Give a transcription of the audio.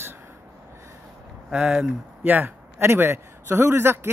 Yeah, anyway, so who does that get?